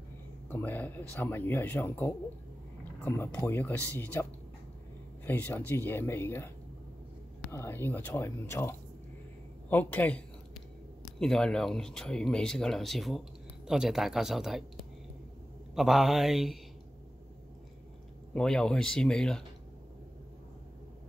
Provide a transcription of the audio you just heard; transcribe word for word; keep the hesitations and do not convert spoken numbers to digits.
咁誒三文魚係上高，咁啊配一個豉汁，非常之惹味嘅。啊，呢個菜唔錯。OK，呢度係梁廚美食嘅梁師傅，多謝大家收睇，拜拜。我又去試味啦。